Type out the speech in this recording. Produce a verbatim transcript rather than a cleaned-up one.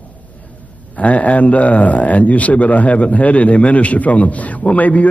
And, uh, and you say, but I haven't had any ministry from them. Well, maybe you